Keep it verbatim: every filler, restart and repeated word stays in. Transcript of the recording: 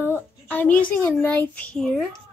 I'm using a knife here.